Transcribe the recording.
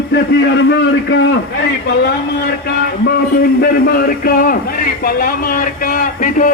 চেটিয়ার মার্কা, দাঁড়িপাল্লা মার্কা, মা বোনদের মার্কা, দাঁড়িপাল্লা মার্কা। বিজয়।